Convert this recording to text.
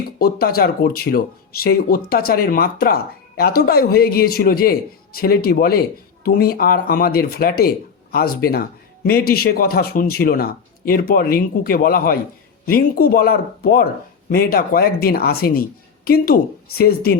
অত্যাচার করছিল। সেই অত্যাচারের মাত্রা এতটাই হয়ে গিয়েছিল যে ছেলেটি বলে, তুমি আর আমাদের ফ্ল্যাটে আসবে না। মেয়েটি সে কথা শুনছিল না। এরপর রিঙ্কুকে বলা হয়। রিঙ্কু বলার পর মেয়েটা কয়েকদিন আসেনি, কিন্তু শেষ দিন।